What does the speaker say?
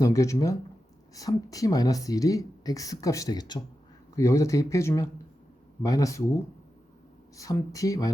넘겨주면 3t-1이 x 값이 되겠죠. 여기다 대입해주면 마이너스 5 3t.